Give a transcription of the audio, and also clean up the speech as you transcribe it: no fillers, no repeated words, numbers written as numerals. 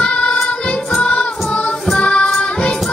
Маленькому.